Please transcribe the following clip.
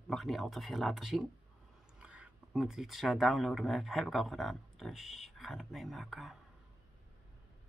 Ik mag niet al te veel laten zien. Ik moet iets downloaden, maar dat heb ik al gedaan. Dus we gaan het meemaken.